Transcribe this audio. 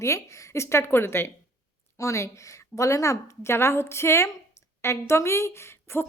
দিয়ে স্টার্ট করে দেয়। অনেক বলে না, যারা হচ্ছে একদমই।